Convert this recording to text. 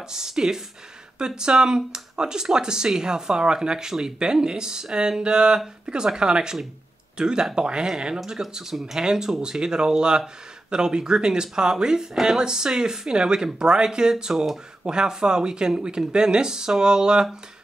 Stiff, but I'd just like to see how far I can actually bend this, and because I can't actually do that by hand, I've just got some hand tools here that I'll be gripping this part with, and let's see if we can break it or how far we can bend this. So I'll